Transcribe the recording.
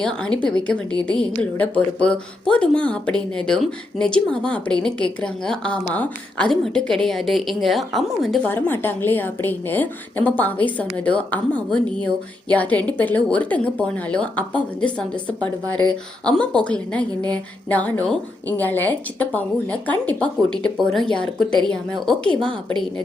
அனுப்பி வைக்க வேண்டியது எங்களோட பொறுப்பு, போதுமா அப்படின்னதும் நிஜமாவா அப்படின்னு கேட்குறாங்க. ஆமாம், அது மட்டும் கிடையாது, எங்கள் அம்மா வந்து வரமாட்டாங்களே அப்படின்னு நம்ம பாவை சொன்னதோ, அம்மாவோ நீயோ யார் ரெண்டு பேரில் ஒருத்தங்க போனாலும் அப்பா வந்து சந்தோஷப்படுவார். அம்மா போகலைன்னா என்ன, நானும் இங்கால சித்தப்பாவும் உன்னை கண்டிப்பாக கூட்டிகிட்டு போகிறோம், யாருக்கும் தெரியாமல், ஓகேவா அப்படின்னு.